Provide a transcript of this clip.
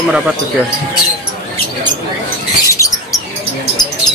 Merapat ke kios.